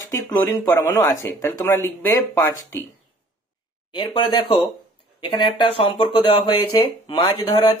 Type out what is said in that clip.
Chlorine পরমাণু আছে, তাহলে তোমরা লিখবে 5টি। এরপরে দেখো এখানে একটা সম্পর্ক দেওয়া হয়েছে, মাছ ধরার।